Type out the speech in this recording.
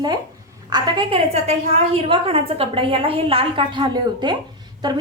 आता काय करायचं, आता ह्या हिरवा खणाचा कपडा, याला हे लाल काठा आले होते, तर मी